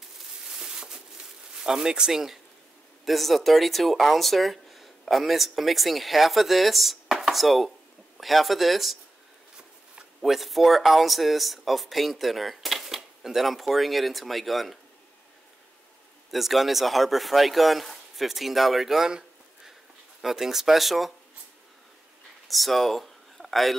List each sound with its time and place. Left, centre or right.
0.6 s a sound: centre
1.6 s speech: centre
3.1 s speech: centre
10.2 s speech: centre
16.3 s speech: centre
22.5 s speech: centre